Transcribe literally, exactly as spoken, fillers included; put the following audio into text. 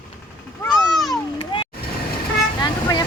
ഞങ്ങൾക്ക്.